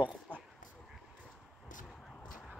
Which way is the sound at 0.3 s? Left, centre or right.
Right.